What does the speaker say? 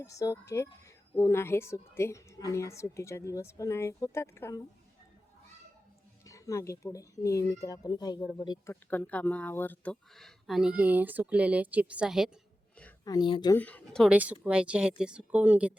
It's okay, ऊन आहे, सुकते. आणि आज सुट्टीचा दिवस पण आहे, होतात कामं मागे पुढे. नेहमी तर आपण काही गडबडीत पटकन कामं आवरतो. आणि हे सुकलेले चिप्स आहेत आणि अजून थोडे सुकवायचे आहे, ते सुकवून घेते.